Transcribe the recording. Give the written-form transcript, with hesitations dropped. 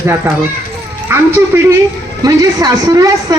जात आहोत. आमची पिढी म्हणजे सासूरवास.